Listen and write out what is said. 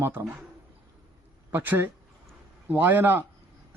മാത്രമാണ്. പക്ഷേ വായന.